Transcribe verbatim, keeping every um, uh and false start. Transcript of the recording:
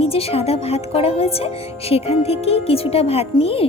যে সাদা ভাত করা হয়েছে সেখান থেকেই কিছুটা ভাত নিয়ে।